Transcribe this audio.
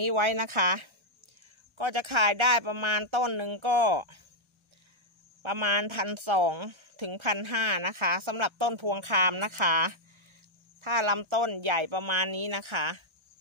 นี้ไว้นะคะ ก็จะขายได้ประมาณต้นหนึ่งก็ ประมาณ1,200 ถึง 1,500นะคะสำหรับต้นพวงคามนะคะ ถ้าลำต้นใหญ่ประมาณนี้นะคะ